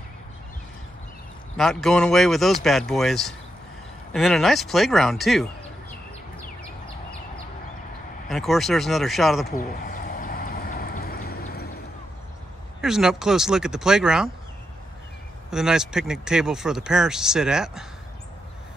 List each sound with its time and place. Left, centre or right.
1.6 s speech: centre
8.3 s speech: centre
9.6 s vehicle: left
12.8 s speech: centre
15.5 s speech: centre